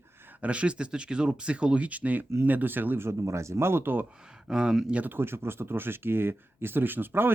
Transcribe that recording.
рашисти з точки зору психологічної не досягли в жодному разі. Мало того, я тут хочу просто трошечки історичну справу.